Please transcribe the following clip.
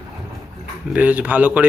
বেশ ভালো করে।